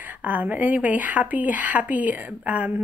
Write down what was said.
And anyway, happy, happy